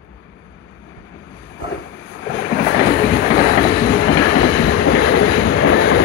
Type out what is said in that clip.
(no speech)